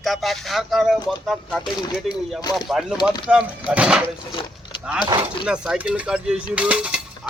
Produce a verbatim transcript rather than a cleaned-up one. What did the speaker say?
కథ కార్ఖానా మొత్తం కటింగ్ గిటింగ్, అమ్మ బండ్లు మొత్తం కటింగ్ పడేసారు. లాస్ట్ చిన్న సైకిల్ కట్ చేసిర్రు.